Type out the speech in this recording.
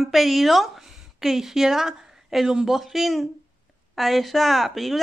Han pedido que hiciera el unboxing a esa película.